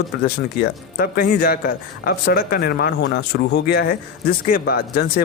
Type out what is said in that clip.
प्रदर्शन किया, तब कहीं जाकर अब सड़क का निर्माण होना शुरू हो गया है, जिसके बाद जनसेवा।